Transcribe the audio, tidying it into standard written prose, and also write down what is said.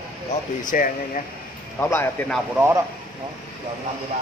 Đó, tùy xe nha nhé. Tóm lại là tiền nào của đó đó. Đó, giờ 53.